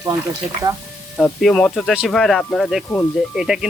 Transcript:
50 একটা। প্রিয় মৎস্য চাষি ভাইরা, আপনারা দেখুন যে এটা কিন্তু।